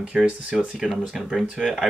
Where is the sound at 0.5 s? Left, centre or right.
Centre.